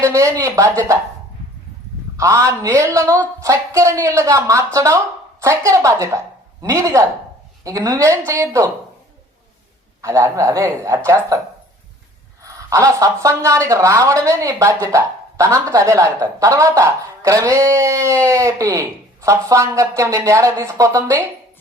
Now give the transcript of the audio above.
నీ బాధ్యత. ఆ నీళ్లను చక్కెర నీళ్లుగా మార్చడం చక్కెర బాధ్యత, నీది కాదు. ఇంక నువ్వేం చేయొద్దు, అదే అది చేస్తారు. అలా సత్సంగానికి రావడమే నీ బాధ్యత, తనంతట అదే లాగుతుంది. తర్వాత క్రమేపీ సత్సాంగత్యం నిన్ను ఏడ తీసిపోతుంది?